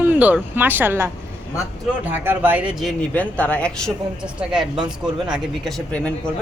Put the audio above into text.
সুন্দর মাশাআল্লাহ। মাত্র ঢাকার বাইরে যে নেবেন তারা 150 টাকা অ্যাডভান্স করবেন, আগে বিকাশে পেমেন্ট করবেন।